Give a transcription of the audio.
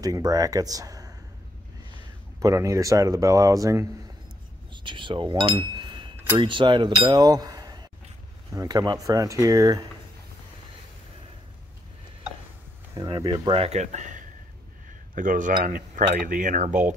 Brackets put on either side of the bellhousing. So one for each side of the bell. And then come up front here, and there'll be a bracket that goes on probably the inner bolt.